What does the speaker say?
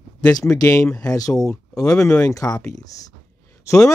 This game has sold 11 million copies. So